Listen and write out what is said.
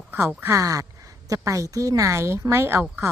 เขาขาด จะไปที่ไหนไม่เอาเขา